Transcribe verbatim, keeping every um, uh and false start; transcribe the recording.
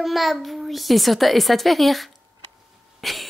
Ma bouche. Et, sur ta... Et ça te fait rire.